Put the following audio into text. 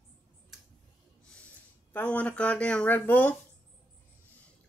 If I want a goddamn Red Bull,